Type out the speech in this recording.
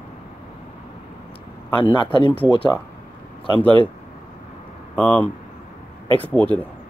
And not an importer. I'm the exporter.